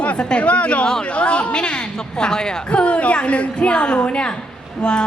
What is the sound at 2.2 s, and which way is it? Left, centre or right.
Speech, centre.